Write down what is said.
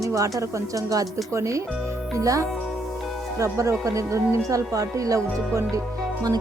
Water కొంచెంగా అద్దుకొని ఇలా scrubber ఒక 2 నిమిషాల పాటు ఇలా ఉంచుకోండి. మనకి.